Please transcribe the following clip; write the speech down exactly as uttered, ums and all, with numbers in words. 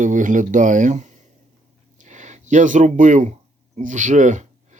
Виглядає. Я зробив вже.